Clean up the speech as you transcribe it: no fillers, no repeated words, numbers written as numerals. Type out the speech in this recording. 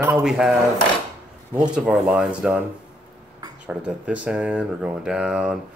Now we have most of our lines done. Started at this end, we're going down.